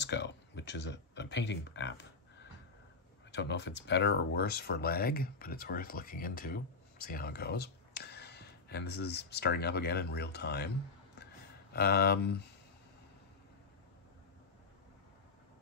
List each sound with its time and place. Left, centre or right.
0.0 s a sound: left
3.3 s speech: left
11.7 s speech: left